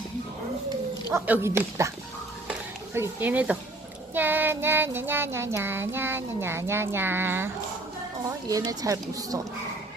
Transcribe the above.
어, 여기도 있다. 여기 얘네도. 냐냐냐냐냐냐냐냐냐냐. 어, 얘네 잘 못 써.